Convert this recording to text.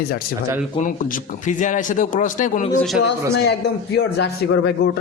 Jersey ভাই। আচ্ছা, কোনো ফিজিয়ানের সাথেও ক্রস নেই, কোনো কিছুর সাথে ক্রস নাই, একদম পিওর জার্সি করে ভাই গরুটা।